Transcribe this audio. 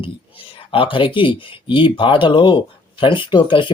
ఆఖరికి ఈ బాధలో ఫ్రెండ్స్తో కలిసి.